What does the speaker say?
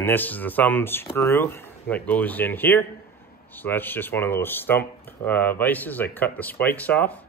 And this is the thumb screw that goes in here. So that's just one of those stump vices. I cut the spikes off.